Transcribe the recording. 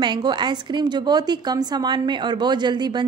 Mango ice cream जो बहुत ही कम सामान में और बहुत जल्दी बन।